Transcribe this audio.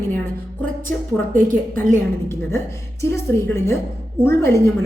എങ്ങനെയാണ്? കുറച്ച് പുറത്തേക്ക് തള്ളിയാണ് നിൽക്കുന്നത്. ചില സ്ത്രീകളിൽ ഉൾവലിഞ്ഞ മുല.